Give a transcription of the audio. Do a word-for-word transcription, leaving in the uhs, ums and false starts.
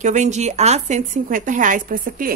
Que eu vendi a cento e cinquenta reais pra essa cliente.